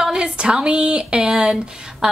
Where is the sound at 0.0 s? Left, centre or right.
Centre.